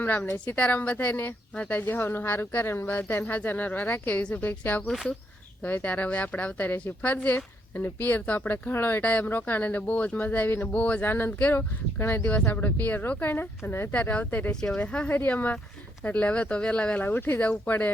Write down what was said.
રામ ને સીતારામ બધાને. માતાજી હવનું સારું કરે ને બધાને હાજર નરવા રાખે એવી શુભેચ્છા આપું છું. તો અત્યારે હવે આપણે આવતા રહીએ છીએ ફરજે અને પિયર તો આપણે ઘણો ટાઈમ રોકાણ અને બહુ જ મજા આવીને બહુ જ આનંદ કર્યો. ઘણા દિવસ આપણે પિયર રોકાણા અને અત્યારે આવતા રહીએ છીએ હવે હહરિયામાં. એટલે હવે તો વહેલા વહેલા ઉઠી જવું પડે.